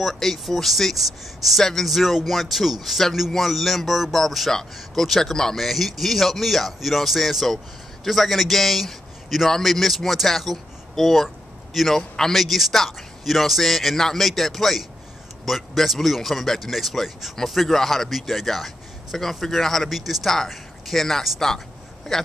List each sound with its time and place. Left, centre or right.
0.0 s speech: centre
1.9 s speech: centre
5.6 s speech: centre
11.2 s a sound: centre
11.9 s speech: centre
20.0 s speech: centre